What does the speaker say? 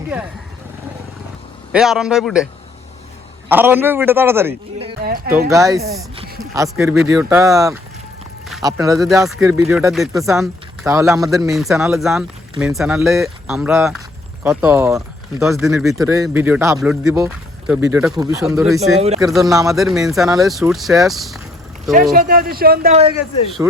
এই আরন ভাই বুটে, আরন ভাই বুটে তাড়াতাড়ি। তো গাইস, আজকের ভিডিওটা আপনারা যদি আজকের ভিডিওটা দেখতে চান তাহলে আমাদের মেইন চ্যানেলে যান। মেইন চ্যানেলে আমরা কত 10 দিনের ভিতরে ভিডিওটা আপলোড দিব। তো ভিডিওটা খুবই সুন্দর হয়েছে। আজকের জন্য আমাদের মেইন চ্যানেলে শুট শেষ। তো শেষ হতে হতে সন্ধ্যা হয়ে গেছে। শুট।